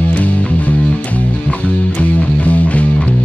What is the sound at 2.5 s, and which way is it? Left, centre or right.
Music, left.